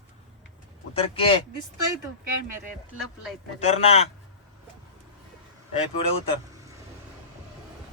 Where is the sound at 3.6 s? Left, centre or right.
Left.